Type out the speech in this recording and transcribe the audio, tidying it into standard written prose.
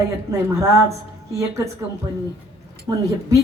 येत नाही महाराज. ही एकच कंपनी. म्हणून हे बीज.